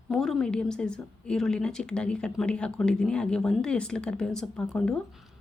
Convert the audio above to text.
3 medium size ಈರುಳ್ಳಿನ ಚಿಕ್ಕದಾಗಿ cut ಮಾಡಿ ಹಾಕ್ಕೊಂಡಿದ್ದೀನಿ. ಹಾಗೆ ಒಂದು ಎಸ್ಲು ಕರಿಬೇವಿನ ಸೊಪ್ಪು ಹಾಕ್ಕೊಂಡು.